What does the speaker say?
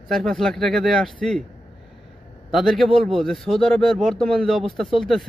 4-5 লাখ টাকা দিয়ে আসছি, তাদেরকে বলবো যে সৌদি আরবের বর্তমান যে অবস্থা চলতেছে।